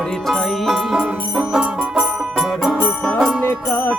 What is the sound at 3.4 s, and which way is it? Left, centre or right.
Music, left.